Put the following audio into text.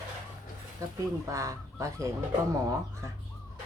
ก็ปิ้งปลาปลาเข็งปลาหมอค่ะ